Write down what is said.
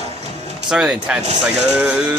It's not really intense. It's like.